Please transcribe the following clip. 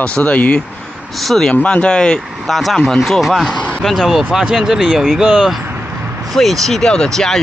小时的鱼，4点半在搭帐篷做饭。刚才我发现这里有一个废弃掉的家园。